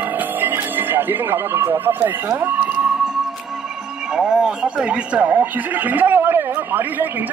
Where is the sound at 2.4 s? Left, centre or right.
Right.